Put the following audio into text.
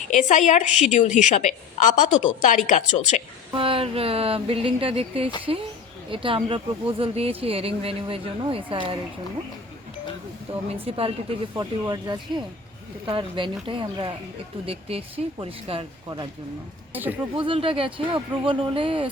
SIR schedule হিসাবে। আপাতত তারই কাজ চলছে। আমার বিল্ডিংটা দেখতে এসেছি। এটা আমরা প্রপোজাল দিয়েছি হিয়ারিং ভেনিউয়ের জন্য, এসআইআর এর জন্য। তো মিউনিসিপ্যালিটিতে যে 40 ওয়ার্ডস আছে, তো তার ভেন্যুটাই আমরা একটু দেখতে এসেছি পরিষ্কার করার জন্য। এটা প্রপোজালটা গেছে, অ্যাপ্রুভাল হলে।